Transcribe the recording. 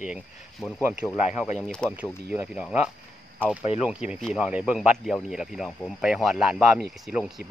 เอง บนความโชคร้ายเฮาก็ยังมีความโชคดีอยู่นะพี่น้องเนาะ เอาไปลงคลิปให้พี่น้องได้เบิ่งบัดเดียวนี้ล่ะพี่น้องผม ไปฮอดร้านบ่าวมีก็สิลงคลิป